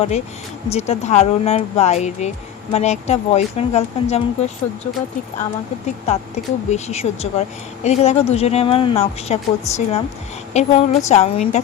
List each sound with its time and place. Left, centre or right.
0.7 s a woman's voice: left
6.7 s a woman's voice: left